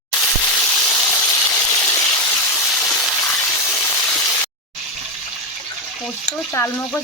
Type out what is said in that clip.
পোস্ত, চালমগজ।